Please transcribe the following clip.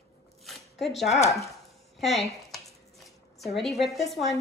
Good job. Okay, so ready, rip this one.